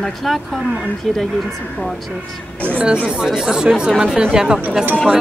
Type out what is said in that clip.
Klarkommen und jeder jeden supportet. Das ist das Schönste, man findet hier einfach die besten Freunde.